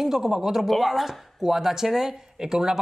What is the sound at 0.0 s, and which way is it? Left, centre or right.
Speech, centre.